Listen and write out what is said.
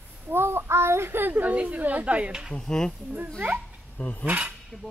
Wow, ale duże. Oddaję. Mhm. Duże? Mhm.